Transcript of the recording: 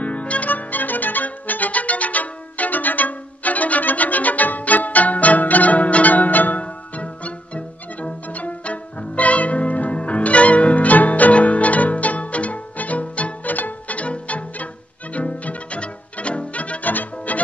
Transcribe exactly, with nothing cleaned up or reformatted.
(no speech)